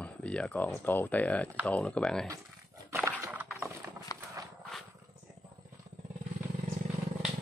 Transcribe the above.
Bây giờ còn tô nữa các bạn ơi.